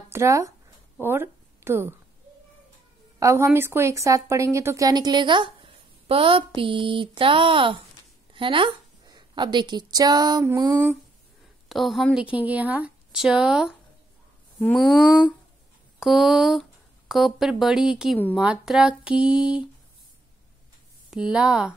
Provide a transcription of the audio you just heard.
मात्रा और त। अब हम इसको एक साथ पढ़ेंगे तो क्या निकलेगा? पपीता, है ना। अब देखिए च म, तो हम लिखेंगे यहाँ च म क पर बड़ी की मात्रा की ला।